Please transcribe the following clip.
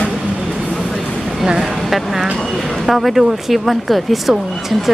นะแป๊บนะ เราไปดูคลิปวันเกิดพี่ซุงฉันเจอ